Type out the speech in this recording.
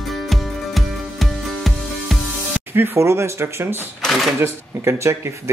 If we follow the instructions, you can check if